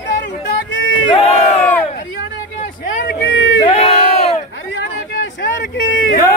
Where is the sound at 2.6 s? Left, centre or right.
Left.